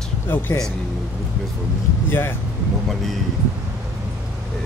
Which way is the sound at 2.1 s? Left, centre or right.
Left.